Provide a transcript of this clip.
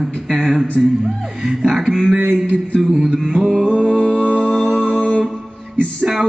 Captain, I can make it through the morning. Yes, I.